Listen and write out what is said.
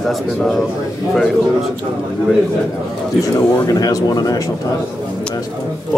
That's been very cool. Very cool. Did you know Oregon has won a national title in basketball?